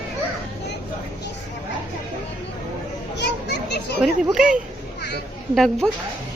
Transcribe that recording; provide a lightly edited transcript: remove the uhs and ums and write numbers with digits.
अरे ते बघ काय डग बघ.